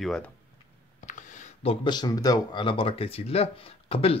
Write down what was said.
هذا. Donc باش نبداو على بركة الله، قبل.